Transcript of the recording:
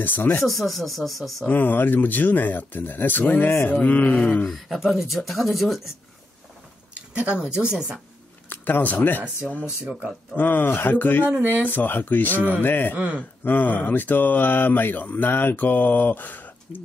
スのね。そうそうそうそうそうそう。うん、あれでも10年やってんだよね。すごいね。すごいね。やっぱね、高野上泉さん。高野さんね。話面白かった。うん、迫力があるね。そう、羽咋市のね。うん。あの人は、まあ、いろんな、こう、